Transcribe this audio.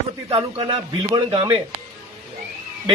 તાલુકાના ભીલવણ ગામે.